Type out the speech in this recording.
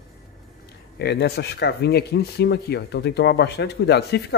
Nessas cavinhas aqui em cima aqui, ó. Então tem que tomar bastante cuidado. Se ficar